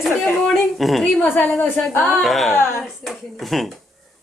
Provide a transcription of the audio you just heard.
Today morning, 3 masala dosa. Ah.